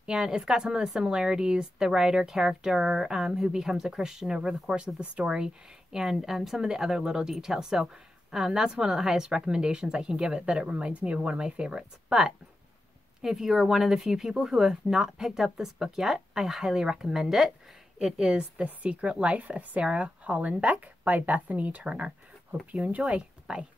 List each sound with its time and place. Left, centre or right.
0.0 s a woman's voice: centre
18.1 s a woman's voice: centre